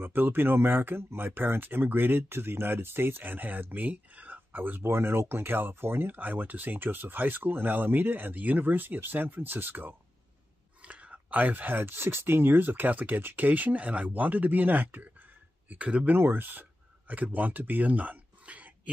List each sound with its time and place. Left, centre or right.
0.0 s speech: right
10.8 s speech: right
16.2 s speech: right